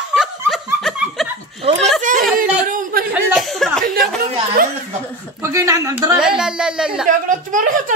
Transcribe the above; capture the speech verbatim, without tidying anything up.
هما ساهلين. بقينا عند عبد الرحيم. لا لا لا لا لا. ناكلوا التمر.